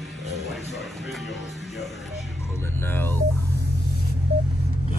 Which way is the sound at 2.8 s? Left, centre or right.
Centre.